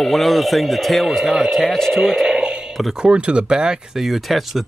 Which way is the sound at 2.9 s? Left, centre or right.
Right.